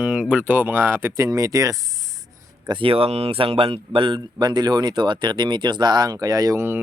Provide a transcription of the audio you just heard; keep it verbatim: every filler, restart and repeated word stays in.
Bulto, mga fifteen meters. Kasi yung ang isang ban- bal- bundle ho nito at thirty meters laang. Kaya yung